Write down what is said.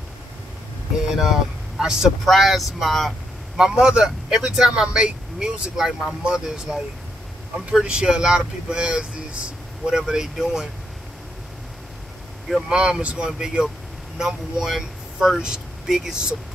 And I surprised my mother. Every time I make music, like my mother is like, I'm pretty sure a lot of people has this, whatever they doing, your mom is going to be your number one, first, biggest support.